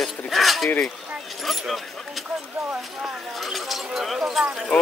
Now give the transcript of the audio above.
34.